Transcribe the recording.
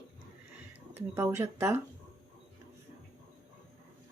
तुम्ही पाहू शकता.